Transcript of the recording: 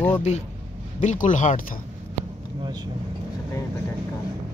वो भी बिल्कुल हार्ड था।